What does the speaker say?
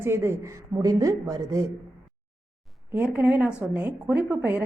செய்து முடிந்து வருது. ஏற்கனவே நான் சொன்னேன், குறிப்பு பெயரை.